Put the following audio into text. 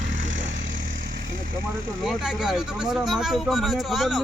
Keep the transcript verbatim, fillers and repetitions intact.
અને તમારે તો નોંધ કરાય, તમારા માટે તો મને ખબર.